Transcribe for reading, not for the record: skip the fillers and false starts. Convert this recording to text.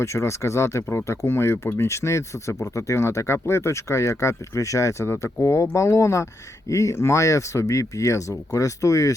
Хочу розказати про таку мою помічницю. Це портативна така плиточка, яка підключається до такого балона і має в собі п'єзу. Користуюсь.